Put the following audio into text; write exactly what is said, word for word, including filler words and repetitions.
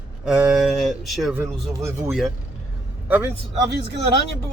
E, się wyluzowywuje. A więc, a więc generalnie było.